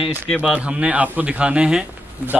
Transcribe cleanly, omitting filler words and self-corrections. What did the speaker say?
इसके बाद हमने आपको दिखाने हैं।